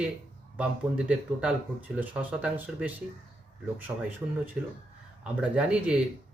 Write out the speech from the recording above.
বামপন্থীদের total vote ছিল 6 শতাংশের বেশি, লোকসভায় শূন্য ছিল। আমরা জানি যে